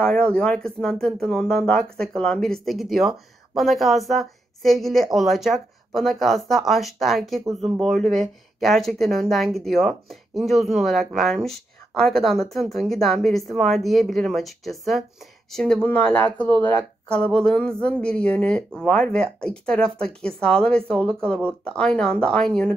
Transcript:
Alıyor. Arkasından tın tın ondan daha kısa kalan birisi de gidiyor. Bana kalsa sevgili olacak. Bana kalsa aşkta erkek uzun boylu ve gerçekten önden gidiyor. İnce uzun olarak vermiş. Arkadan da tın tın giden birisi var diyebilirim açıkçası. Şimdi bununla alakalı olarak kalabalığınızın bir yönü var ve iki taraftaki sağlı ve sollu kalabalıkta aynı anda aynı yönü.